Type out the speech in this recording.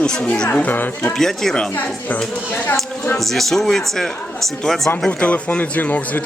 Службу о 5 ранку. З'ясовується ситуація Вам був така. Телефонний дзвінок, звідки?